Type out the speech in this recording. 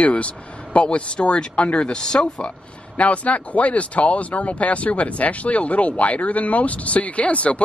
Use, but with storage under the sofa. Now, it's not quite as tall as normal pass-through, but it's actually a little wider than most, so you can still put